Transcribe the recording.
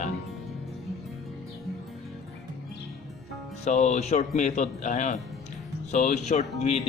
So short method, ayun. So short video.